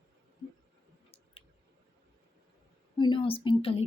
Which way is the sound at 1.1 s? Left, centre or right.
Left.